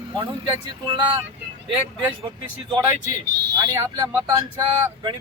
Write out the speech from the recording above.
म्हणून त्याची तुलना एक देशभक्तीशी जोडायची आणि आपल्या मतांच्या गणित.